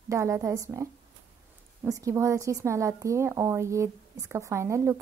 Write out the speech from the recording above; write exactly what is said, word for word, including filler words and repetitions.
डाला था इसमें, उसकी बहुत अच्छी स्मेल आती है। और ये इसका फाइनल लुक।